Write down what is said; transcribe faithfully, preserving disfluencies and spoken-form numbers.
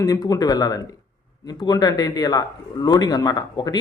నింపుకుంటూ వెళ్ళాలండి. నింపుకుంటూ అంటే ఏంటి, ఇలా లోడింగ్ అనమాట. ఒకటి.